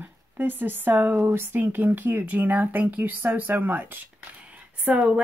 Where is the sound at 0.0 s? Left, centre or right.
Right.